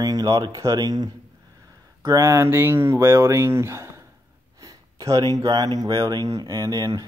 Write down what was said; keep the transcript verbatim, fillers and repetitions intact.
A lot of cutting, grinding, welding, cutting, grinding, welding, and then